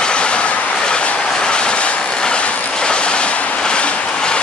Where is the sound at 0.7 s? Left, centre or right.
Left.